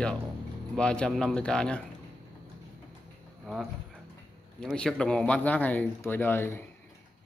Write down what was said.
350k nhá. Đó. Những chiếc đồng hồ bát giác này tuổi đời.